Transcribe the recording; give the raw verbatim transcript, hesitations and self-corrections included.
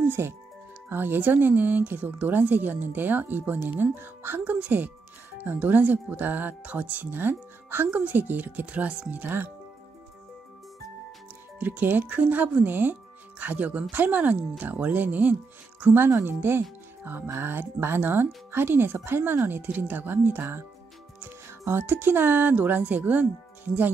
색, 어, 예전에는 계속 노란색이었는데요. 이번에는 황금색, 어, 노란색보다 더 진한 황금색이 이렇게 들어왔습니다. 이렇게 큰 화분의 가격은 팔만 원입니다. 원래는 구만 원인데 어, 만 원 할인해서 팔만 원에 드린다고 합니다. 어, 특히나 노란색은 굉장히